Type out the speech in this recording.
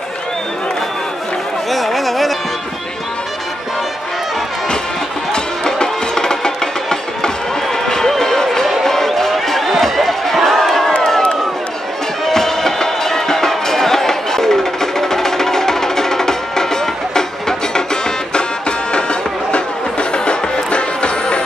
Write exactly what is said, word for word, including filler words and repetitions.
Buena, buena, buena.